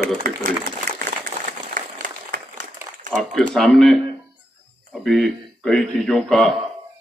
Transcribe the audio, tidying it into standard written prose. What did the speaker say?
तरह से करेगी। आपके सामने अभी कई चीजों का।